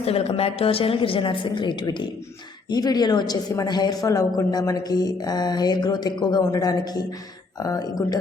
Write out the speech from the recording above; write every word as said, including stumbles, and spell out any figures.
Welcome back to our channel Girija Nursing Creativity. ఈ వీడియోలో వచ్చేసి మన హెయిర్ ఫాల్ అవ్వకుండా, మనకి హెయిర్ గ్రోత్ ఎక్కువగా ఉండడానికి గుంట.